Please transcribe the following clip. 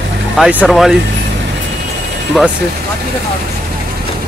Eicher वाली बस।